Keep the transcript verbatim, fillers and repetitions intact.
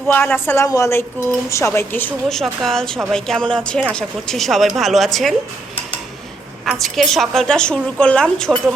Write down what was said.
One, আসসালামু আলাইকুম, সবাইকে শুভ সকাল। সবাই কেমন আছেন? আশা করছি সবাই ভালো আছেন। আজকে সকালটা শুরু করলাম ছোট।